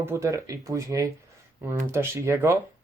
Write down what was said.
Komputer i później też i jego.